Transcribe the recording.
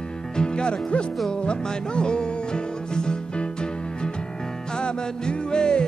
Got a crystal up my nose. I'm a new age.